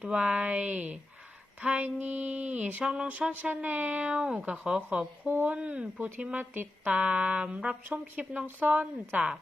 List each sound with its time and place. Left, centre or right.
0.0 s speech: right
1.6 s a sound: right
2.8 s speech: centre
3.5 s speech: right
4.2 s speech: centre
5.3 s a sound: right
5.5 s speech: right
6.3 s speech: right; by 7.8 s centre
7.9 s speech: right